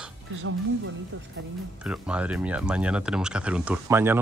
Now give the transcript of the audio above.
Pero son muy bonitos, cariño. Pero madre mía, mañana tenemos que hacer un tour. Mañana.